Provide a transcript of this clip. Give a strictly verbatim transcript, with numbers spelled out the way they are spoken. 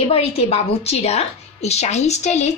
এ বাড়িতে বাবুর্চিরা এই শাহী স্টাইলে।